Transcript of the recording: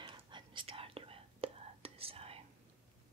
Let me start with this eye.